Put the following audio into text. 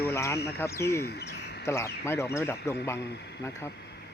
ดูร้านนะครับที่ตลาดไม้ดอกไม้ประดับดงบังนะครับ